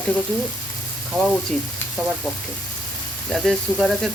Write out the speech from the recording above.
গাঠি কচু খাওয়া উচিত সবার পক্ষে, যাদের সুগার আছে।